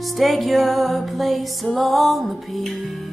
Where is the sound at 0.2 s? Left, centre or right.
Centre.